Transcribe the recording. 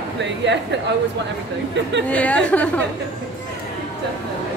Yeah, I always want everything. Yeah. Definitely.